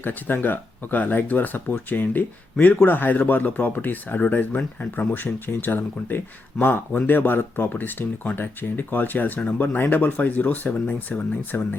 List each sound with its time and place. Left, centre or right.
0.0 s speech: left
11.5 s speech: left